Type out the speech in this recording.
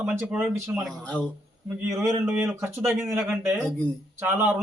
మంచి ప్రోడక్ట్ ఇచ్చిన మనకి. అవు. మీకు 22,000 ఖర్చు తగ్గింది ఎందుకంటే తగ్గింది. చాలా.